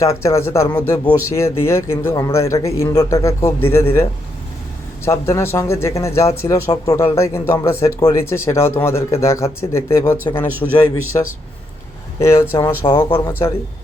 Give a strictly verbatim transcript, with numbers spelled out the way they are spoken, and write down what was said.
Structure আছে তার মধ্যে বসিয়ে দিয়ে কিন্তু আমরা এটাকে ইনডোরটাকে খুব ধীরে ধীরে সাবধানের সঙ্গে যেখানে যা ছিল সব টোটালটাই কিন্তু আমরা সেট করে দিচ্ছি, সেটাও তোমাদেরকে দেখাচ্ছি। দেখতেই পাচ্ছ এখানে সুজয় বিশ্বাস, এ হচ্ছে আমার সহকর্মচারী।